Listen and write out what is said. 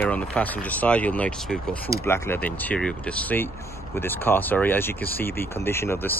Here on the passenger side, you'll notice we've got full black leather interior with the seat, with this car, sorry. As you can see, the condition of the